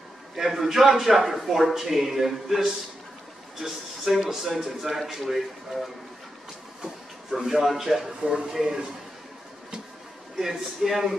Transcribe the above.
And from John chapter 14, and this just single sentence actually from John chapter 14, it's in